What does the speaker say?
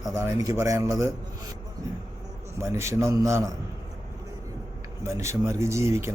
അതാണ് എനിക്ക് പറയാനുള്ളത്. മനുഷ്യനൊന്നാണ്, മനുഷ്യന്മാർക്ക് ജീവിക്കണം.